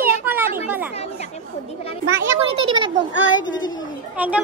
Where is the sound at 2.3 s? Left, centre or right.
Centre.